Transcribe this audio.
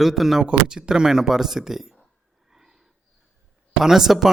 జరుగుతున్న ఒక విచిత్రమైన పరిస్థితి. పనస.